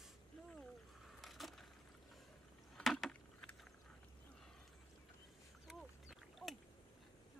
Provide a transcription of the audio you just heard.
No.